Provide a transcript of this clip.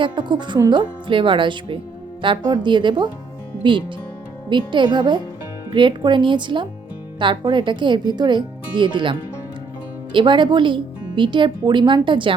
একটা খুব সুন্দর ফ্লেভার আসবে। তারপর দিয়ে দেব বিট। বিটটা এভাবে গ্রেট করে নিয়েছিলাম, তারপর এটাকে এর ভিতরে দিয়ে দিলাম। এবারে বলি বিটের পরিমাণটা।